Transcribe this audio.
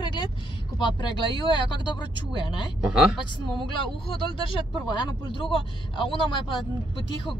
Pregled, ko pa pregleduje, kako dobro čuje, ne? Aha. Pač sem mu mogla uho dol držati, prvo eno, pol drugo, a ona mu je pa potiho.